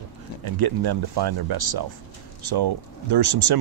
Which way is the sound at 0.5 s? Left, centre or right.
Right.